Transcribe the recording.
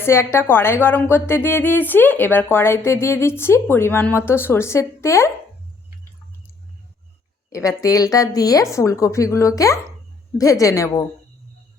সে একটা কড়াই গরম করতে দিয়ে দিয়েছি। এবার কড়াইতে দিয়ে দিচ্ছি পরিমাণ মতো সর্ষের তেল। এবার তেলটা দিয়ে ফুলকপিগুলোকে ভেজে নেব।